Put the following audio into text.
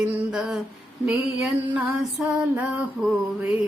ನೀಯನ್ನ ಸಲಹುವೆ.